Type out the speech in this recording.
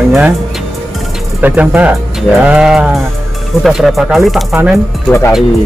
Ya, dipegang Pak. Ya. Udah berapa kali Pak panen? 2 kali.